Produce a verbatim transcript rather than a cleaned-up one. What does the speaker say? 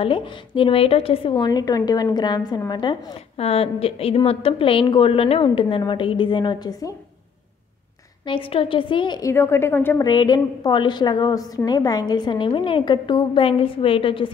దీని వెయిట్ వచ్చేసి only twenty one grams అనమాట. ఇది మొత్తం ప్లెయిన్ గోల్డ్లోనే ఉంటుంది అనమాట ఈ డిజైన్ వచ్చేసి. నెక్స్ట్ వచ్చేసి ఇది ఒకటి కొంచెం రేడియన్ పాలిష్ లాగా వస్తున్నాయి బ్యాంగిల్స్ అనేవి. నేను ఇక్కడ two bangles wait వచ్చేసి.